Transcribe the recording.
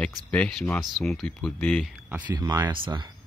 Expert no assunto e poder afirmar essa